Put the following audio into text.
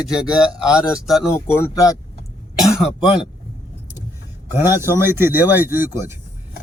છે કે આ રસ્તાનો કોન્ટ્રાક્ટ પણ ઘણા સમયથી દેવાઈ ચૂક્યો છે.